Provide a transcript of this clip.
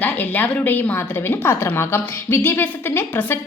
എല്ലാവരുടെയും ആദരവിന് പാത്രമാകാം. വിദ്യാഭ്യാസത്തിന്റെ പ്രസക്തി.